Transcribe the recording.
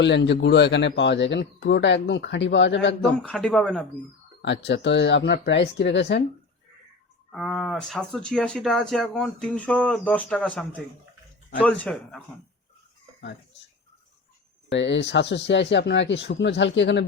বললেন যে গুঁড়ো এখানে পাওয়া যায়, এখানে পুরোটা একদম খাঁটি পাওয়া যাবে একদম? একদম খাঁটি পাবেন আপনি। আচ্ছা, তো আপনার প্রাইস কি রেখেছেন? 786টা আছে এখন 310 টাকা সামথিং চলছে এখন। আচ্ছা, এই 786 আপনারা কি শুকনো ঝাল কি এখানে?